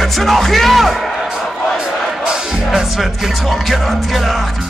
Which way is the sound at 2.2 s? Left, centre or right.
Centre.